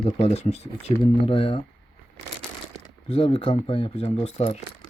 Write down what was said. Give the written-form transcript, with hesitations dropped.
De paylaşmıştık 2000 liraya. Güzel bir kampanya yapacağım dostlar.